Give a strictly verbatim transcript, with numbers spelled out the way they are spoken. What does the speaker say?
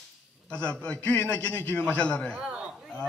가서 규이나 개년 규 마샬라레.